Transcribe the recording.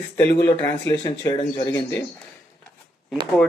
తెలుగులో ట్రాన్స్లేషన్ చేయడం జరిగింది. ఇంకో.